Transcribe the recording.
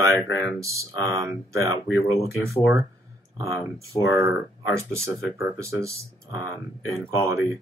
Diagrands that we were looking for for our specific purposes in quality.